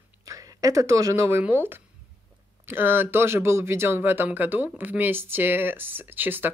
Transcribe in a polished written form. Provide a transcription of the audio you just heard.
Это тоже новый молд, тоже был введен в этом году вместе с.